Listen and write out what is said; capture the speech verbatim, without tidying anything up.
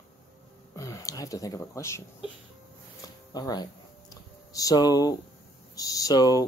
I have to think of a question. All right. So, so.